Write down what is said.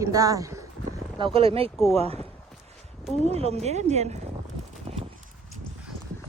กินได้ เราก็เลยไม่กลัว อุ้ยลมเย็นเย็น